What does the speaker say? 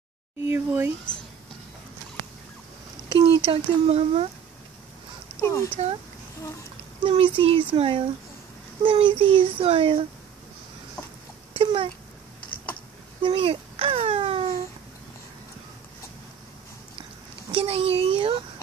Your voice? Can you talk to Mama? Can you talk? Let me see you smile. Let me see you smile. Come on. Let me hear. Ah. Can I hear you?